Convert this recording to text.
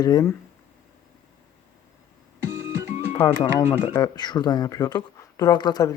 Pardon, olmadı. Şuradan yapıyorduk. Duraklatabilirim.